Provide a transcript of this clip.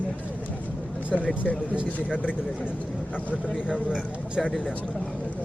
Sir, right side, this is the head regulator. After that we have saddle dam.